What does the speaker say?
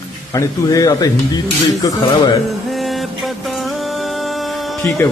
आणि तू हे आता हिंदी तुझं इतकं खराब आहे. ठीक आहे.